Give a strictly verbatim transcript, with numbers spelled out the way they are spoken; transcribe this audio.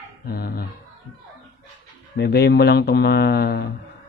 Uh, baybayin mo lang itong mga.